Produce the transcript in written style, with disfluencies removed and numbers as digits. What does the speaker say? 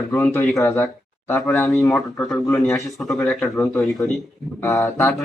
Drone তৈরি করা যাক। তারপরে আমি মোটর টটরগুলো নিয়ে আসি, ছোটো করে একটা ড্রোন তৈরি করি। তারপরে।